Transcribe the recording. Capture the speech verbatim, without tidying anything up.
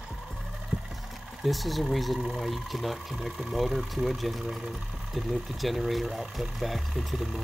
This is a reason why you cannot connect a motor to a generator, then loop the generator output back into the motor.